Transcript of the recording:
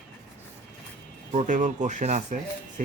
Portable question আছে।